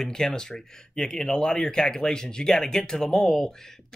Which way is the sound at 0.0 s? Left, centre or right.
Centre.